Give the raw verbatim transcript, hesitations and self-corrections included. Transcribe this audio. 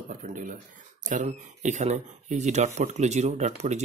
Perpendicular, কারণ এখানে এই যে ডট প্রোডাক্টগুলো zero, dot product.